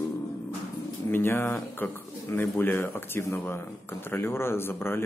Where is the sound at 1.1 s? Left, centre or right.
Left.